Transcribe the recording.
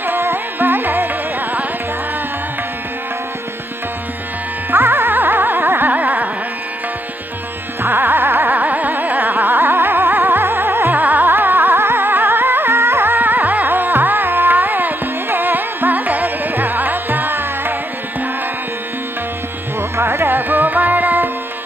Vari.